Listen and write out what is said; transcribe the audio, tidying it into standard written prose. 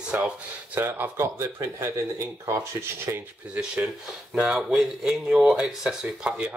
Itself. So I've got the print head in the ink cartridge change position. Now within your accessory pack you